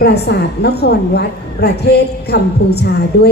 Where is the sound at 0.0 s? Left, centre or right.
Left.